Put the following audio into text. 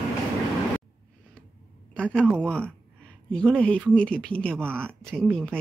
大家好啊！如果你喜歡呢條片嘅話，請免費。